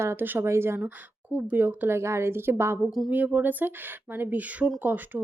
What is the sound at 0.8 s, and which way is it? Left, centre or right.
Speech, right.